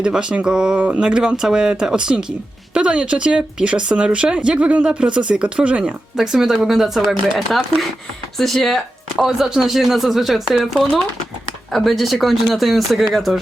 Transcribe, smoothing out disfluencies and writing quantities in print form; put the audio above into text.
Właśnie go nagrywam całe te odcinki. Pytanie trzecie, piszę scenariusze. Jak wygląda proces jego tworzenia? Tak w sumie tak wygląda cały jakby etap. W sensie zaczyna się zazwyczaj od telefonu, a będzie się kończyć na tym segregatorze.